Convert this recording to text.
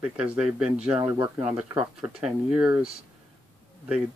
Because they've been generally working on the truck for 10 years. They